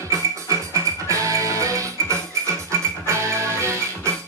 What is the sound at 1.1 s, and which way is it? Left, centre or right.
Music, right.